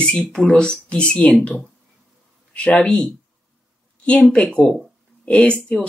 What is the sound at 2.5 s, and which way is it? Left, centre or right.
Speech, centre.